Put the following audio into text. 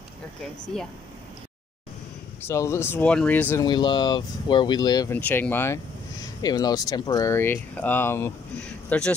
Okay, see ya. So this is one reason we love where we live in Chiang Mai, even though it's temporary. There's just